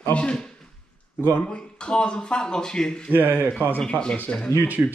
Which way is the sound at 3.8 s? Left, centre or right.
Left.